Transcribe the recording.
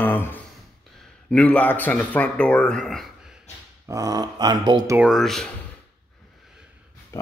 New locks on the front door, on both doors.